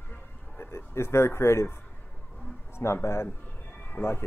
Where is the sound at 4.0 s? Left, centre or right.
Left.